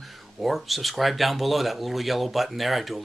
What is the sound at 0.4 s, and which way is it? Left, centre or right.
Speech, centre.